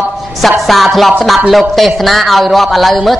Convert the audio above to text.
សិក្សាធ្លាប់ស្ដាប់លោកទេសនាឲ្យរាប់ឥឡូវមើល។